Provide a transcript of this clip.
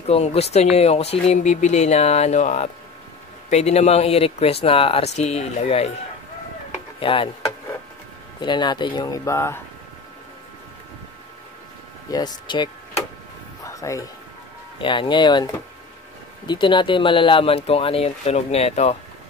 Kung gusto nyo yung kung sino yung bibili na ano, pwede namang i-request na RCE ilagay. Yan. Tingnan natin yung iba. Yes, check. Okay. Yan, ngayon, dito natin malalaman kung ano yung tunog na ito.